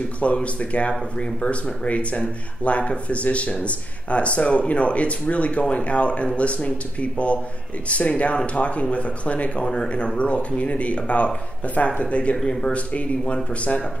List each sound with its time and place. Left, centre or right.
0.2 s speech: left
12.4 s speech: centre
12.7 s speech: left